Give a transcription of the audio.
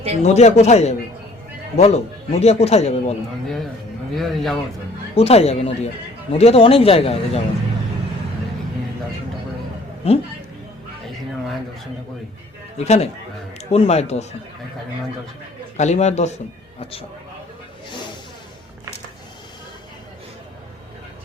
নদিয়া কোথায় যাবে বলো? নদিয়া কোথায় যাবে বলো? নদিয়া যাবো তো। কোথায় যাবে নদিয়া? নদিয়া তো অনেক জায়গা আছে যাওয়ার। এইখানে দর্শনটা করে। হুম? এইখানে মায়ের দর্শনটা করি। এখানে? হ্যাঁ। কোন মায়ের দর্শন? এই কালী মায়ের দর্শন। কালী মায়ের দর্শন, আচ্ছা।